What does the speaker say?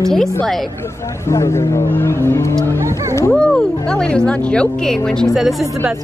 Tastes like. Ooh, that lady was not joking when she said this is the best.